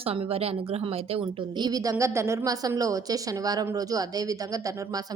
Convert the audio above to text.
స్వామివారి అనుగ్రహం అయితే ఉంటుంది. ఈ విధంగా ధనుర్మాసంలో వచ్చే శనివారం రోజు, అదే విధంగా ధనుర్మాసం.